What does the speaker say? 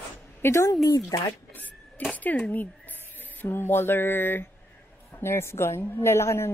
You don't need that. You still need smaller Nerf gun. Lalaki ng